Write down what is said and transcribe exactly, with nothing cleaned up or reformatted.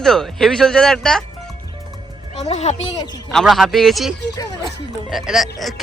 তো হেভি চলছে না একটা। আমরা হাঁপিয়ে গেছি। আমরা হাঁপিয়ে গেছি। এটা।